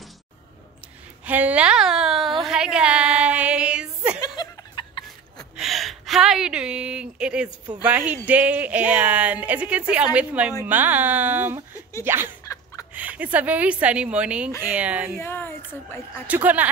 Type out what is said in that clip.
Hello. Hi guys. How are you doing? It is Furahi Day, and as you can see, I'm with my mom. Yeah. It's a very sunny morning, and Oh, yeah, tuko na.